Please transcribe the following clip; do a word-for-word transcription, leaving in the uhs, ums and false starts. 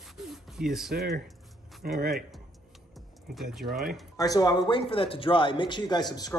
Yes, sir. All right. Let that dry. All right, so while we're waiting for that to dry, make sure you guys subscribe.